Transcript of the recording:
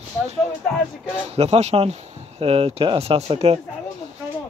لە پاشان کە ئەساسەکە.